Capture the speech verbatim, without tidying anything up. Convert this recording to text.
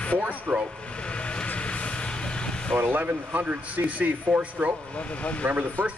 Four-stroke. An eleven hundred C C four-stroke. Remember the first